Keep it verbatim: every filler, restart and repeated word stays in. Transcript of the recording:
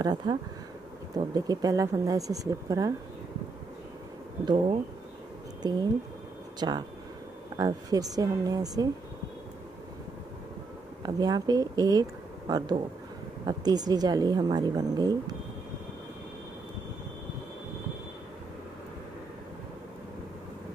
करा था। तो अब देखिए पहला फंदा ऐसे स्लिप करा, दो तीन चार। अब फिर से हमने ऐसे, अब यहाँ पे एक और दो, अब तीसरी जाली हमारी बन गई।